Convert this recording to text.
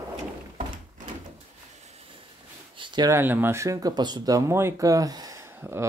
Стиральная машинка, посудомойка.